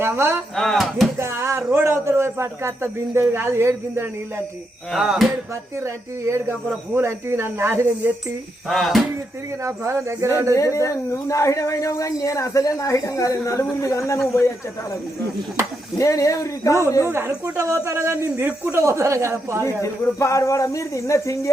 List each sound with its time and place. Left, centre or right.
0.0 s speech: right
0.5 s speech: centre
1.2 s a man's voice: right
4.9 s speech: centre
5.8 s speech: right
8.6 s speech: centre
9.6 s speech: right
10.5 s speech: left
16.0 s speech: left
17.1 s speech: right
19.6 s speech: left